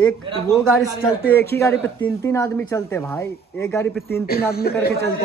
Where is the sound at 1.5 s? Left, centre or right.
Centre.